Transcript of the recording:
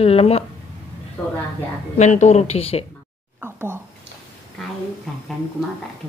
Gelem kok. Men turu dhisik. Apa? Kae jajanku mau tak.